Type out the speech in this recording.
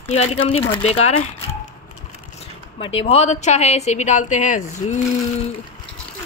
ये वाली कंपनी बहुत बेकार है, बट ये बहुत अच्छा है, इसे भी डालते हैं।